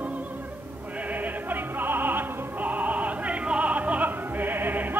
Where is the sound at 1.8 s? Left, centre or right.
Right.